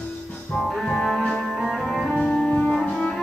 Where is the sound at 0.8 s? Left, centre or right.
Centre.